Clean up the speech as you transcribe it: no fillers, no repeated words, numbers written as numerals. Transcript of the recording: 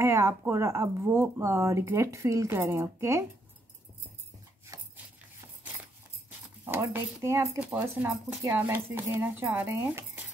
है आपको और अब वो रिग्रेट फील कर रहे हैं। ओके, और देखते हैं आपके पर्सन आपको क्या मैसेज देना चाह रहे हैं।